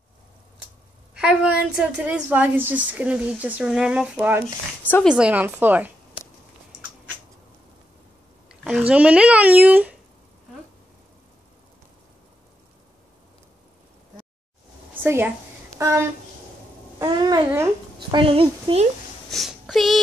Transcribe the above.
Hi everyone, so today's vlog is just going to be just a normal vlog. Sophie's laying on the floor. I'm zooming in on you. So yeah, and my room is finally clean. Clean.